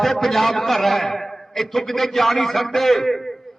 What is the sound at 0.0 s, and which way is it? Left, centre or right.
A man's voice, centre.